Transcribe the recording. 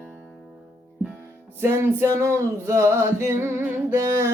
Sen sen ol zalim de.